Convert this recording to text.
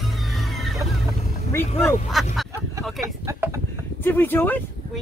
Regroup. Okay. Did we do it?